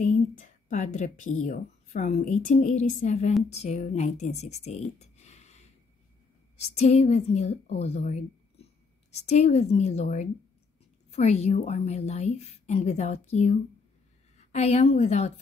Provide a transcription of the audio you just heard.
Saint Padre Pio from 1887 to 1968. Stay with me, O Lord. Stay with me, Lord, for you are my life, and without you, I am without.